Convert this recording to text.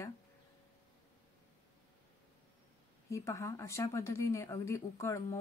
ही पहा, अशा पद्धतीने अगदी उकड मऊ.